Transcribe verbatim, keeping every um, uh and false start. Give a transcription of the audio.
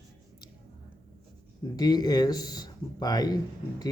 DS by.